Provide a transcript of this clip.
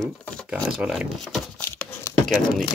Guys what I get on the